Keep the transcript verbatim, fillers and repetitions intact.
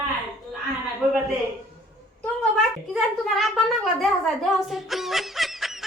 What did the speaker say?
আয় নাই বইবা দে। তোমার বাই কি জান তোমার আব্বা নাগলা দেখা যায়, দেহ একটু।